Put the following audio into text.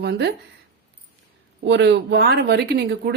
வந்து ஒரு வாரம் வரைக்கும் நீங்க.